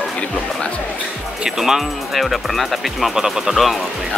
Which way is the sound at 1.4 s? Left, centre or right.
Centre.